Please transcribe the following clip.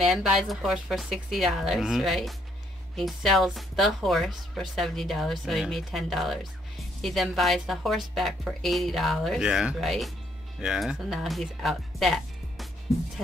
Man buys a horse for $60, right? He sells the horse for $70, so he made $10. He then buys the horse back for $80, right? Yeah. So now he's out that.